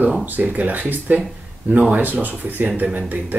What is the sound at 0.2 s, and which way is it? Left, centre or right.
Speech, right.